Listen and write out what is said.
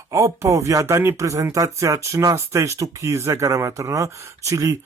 Opowiadanie, prezentacja 13 sztuki Zegara Megatrona, czyli